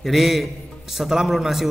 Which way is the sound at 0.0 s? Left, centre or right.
Centre.